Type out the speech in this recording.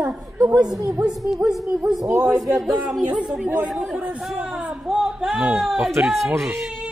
Ну возьми, возьми, возьми, возьми. Ой, беда мне с тобой, ну хорошо. Ну, повторить сможешь?